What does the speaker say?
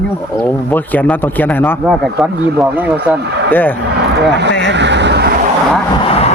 โอ้บ่เขียนเนาะต้องเขียนให้เนาะ ว่ากันฝันดีบอกไงว่าซั่น เด้อ เออ ฮะ